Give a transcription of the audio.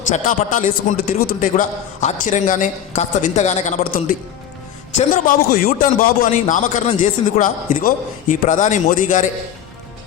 చట్టాపట్టాలు వేసుకుంటూ తిరుగుతుంటే కూడా ఆశ్చర్యంగానే కాస్త వింతగానే కనబడుతుంది. చంద్రబాబుకు యూటర్న్ బాబు అని నామకరణం చేసింది కూడా ఇదిగో ఈ ప్రధాని మోదీ గారే.